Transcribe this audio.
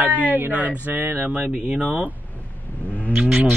Be, you know what I'm saying? That might be, you know.